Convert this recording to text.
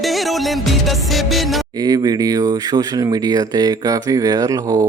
ڈیرو لیندی دسے بناں۔ ایہہ video social media تے کافی وائرل ہو۔